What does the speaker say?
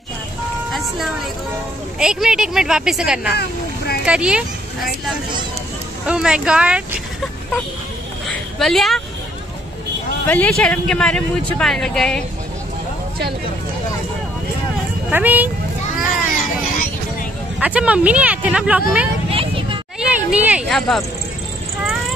अस्सलाम वालेकुम। एक मिनट वापस से करना, करिए। ओह my God, बलिया बलिया शर्म के मारे मुंह छुपाने लग गए। चलो मम्मी, अच्छा मम्मी नहीं आए थे ना ब्लॉग में? नहीं आई, नहीं आई। अब।